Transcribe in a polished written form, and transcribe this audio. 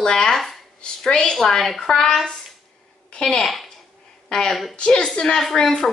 Left, straight line across, connect. I have just enough room for